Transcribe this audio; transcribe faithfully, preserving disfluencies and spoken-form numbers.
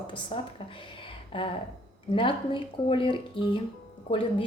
Посадка, м'ятний колір і колір.